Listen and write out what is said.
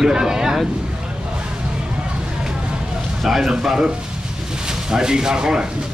来200好，来二卡过来。